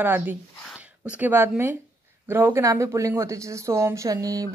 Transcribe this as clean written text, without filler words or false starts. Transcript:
आदि। उसके बाद में ग्रहों के नाम भी पुल्लिंग होते हैं, जैसे सोम, शनि,